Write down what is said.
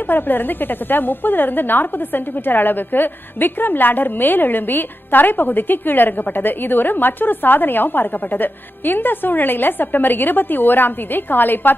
பரப்பிலிருந்து கிட்டத்தட்ட 30 இருந்து 40 சென்டிமீட்டர் அளவுக்கு விக்ரம் லேண்டர் மேலெழும்பி தரைப்பகுதிக்கு கீழிறங்கப்பட்டது. இது ஒரு மற்றொரு சாதனையாகவும் பார்க்கப்பட்டது. இந்த சூழ்நிலையில செப்டம்பர் 21ஆம் தேதி காலை